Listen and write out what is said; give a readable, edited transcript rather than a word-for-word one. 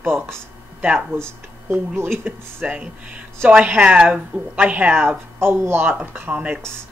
Books. That was totally insane. So I have a lot of comics.